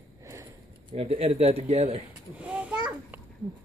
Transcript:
We have to edit that together.